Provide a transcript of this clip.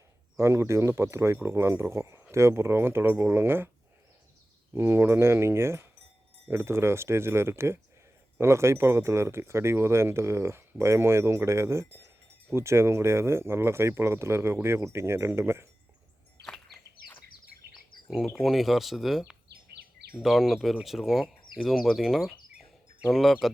ஆண்குட்டி வந்து 10 ரூபாய்க்கு கொடுக்கலான்னு இருக்கோம். தேவைப்படுறவங்க தொடர்பு கொள்ளுங்க. உடனே நீங்கள் எடுத்துக்கிற ஸ்டேஜில் இருக்குது. நல்லா கைப்பழக்கத்தில் இருக்குது. கடி உத எந்த பயமும் எதுவும் கிடையாது, கூச்சம் எதுவும் கிடையாது. நல்லா கைப்பழக்கத்தில் இருக்கக்கூடிய குட்டிங்க ரெண்டுமே. உங்கள் போனி ஹார்ஸ் இது டான்னு பேர் வச்சுருக்கோம். இதுவும் பார்த்திங்கன்னா நல்லா.